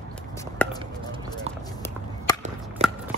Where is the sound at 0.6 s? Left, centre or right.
Centre.